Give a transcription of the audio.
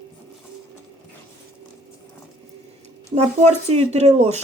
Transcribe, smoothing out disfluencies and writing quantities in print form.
На порцію 3 ложки.